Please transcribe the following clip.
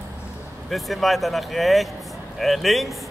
Bisschen weiter nach rechts, links.